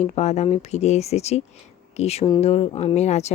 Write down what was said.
বাদ আমি ফিরে এসেছি। কি সুন্দর আমের আচার।